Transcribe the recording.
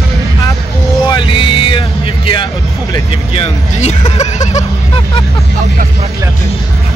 От боли. Евген. Фу, блядь, Евген. Денис. Алкаш проклятый.